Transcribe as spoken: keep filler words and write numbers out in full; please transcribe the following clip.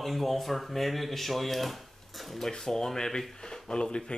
I'm going for. Maybe I can show you on my phone, maybe my lovely pink.